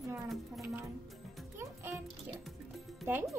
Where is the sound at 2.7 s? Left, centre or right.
Centre.